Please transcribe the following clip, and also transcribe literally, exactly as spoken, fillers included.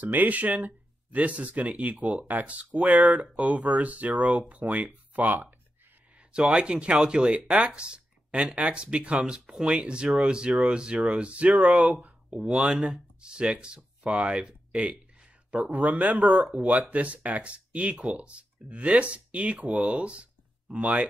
Summation, this is going to equal x squared over zero point five. So I can calculate x, and x becomes zero point zero zero zero zero one six five eight. But remember what this x equals. This equals my